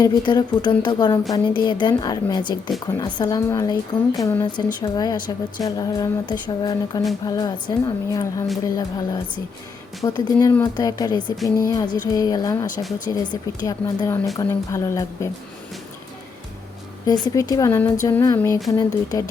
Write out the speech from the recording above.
এর ভিতরে ফুটন্ত গরম পানি দিয়ে দেন আর ম্যাজিক দেখুন। আসসালামু আলাইকুম, কেমন আছেন সবাই? আশা করছি আল্লাহর রহমতে সবাই অনেক অনেক ভালো আছেন। আমিও আলহামদুলিল্লাহ ভালো আছি। প্রতিদিনের মতো একটা রেসিপি নিয়ে হাজির হয়ে গেলাম। আশা করছি রেসিপিটি আপনাদের অনেক অনেক ভালো লাগবে। রেসিপিটি বানানোর জন্য আমি এখানে দুইটা